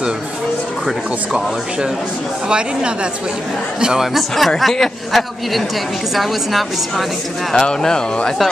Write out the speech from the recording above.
Of critical scholarship. Oh, I didn't know that's what you meant. Oh, I'm sorry. I hope you didn't take me, because I was not responding to that. Oh, no. I thought